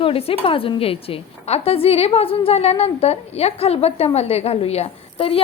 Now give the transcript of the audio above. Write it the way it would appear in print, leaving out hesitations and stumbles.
थोडेसे भाजून घ्यायचे. आता जिरे भाजून झाल्यानंतर या खलबत्त्यामध्ये घालूया. तर.